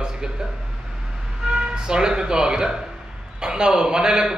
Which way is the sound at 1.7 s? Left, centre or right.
Centre.